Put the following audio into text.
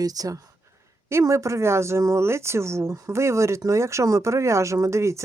І ми пров'язуємо лицьову, виворітну. Якщо ми пров'яжемо, дивіться,